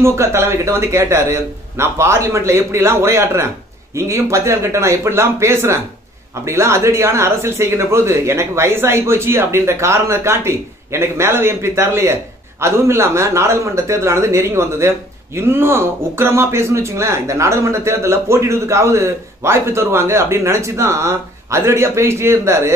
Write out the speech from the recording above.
திமுக தலைமை கிட்ட வந்து கேட்டாரு, நான் பார்லிமெண்ட்ல எப்படி எல்லாம் உரையாற்றுறேன், இங்கேயும் பத்திரிகை கிட்ட நான் எப்படிலாம் பேசுறேன், அப்படிலாம் அதிரடியான அரசியல் செய்கின்ற போது எனக்கு வயசாகி போச்சு அப்படின்ற காரணம் காட்டி எனக்கு மேலவை எம்பி தரலையே. அதுவும் இல்லாம நாடாளுமன்ற தேர்தலானது நெருங்கி வந்தது. இன்னும் உக்கிரமா பேசணும்னு வச்சுங்களேன், இந்த நாடாளுமன்ற தேர்தலில் போட்டியிடுவதற்காவது வாய்ப்பு தருவாங்க அப்படின்னு நினைச்சுதான் அதிரடியா பேசிட்டே இருந்தாரு.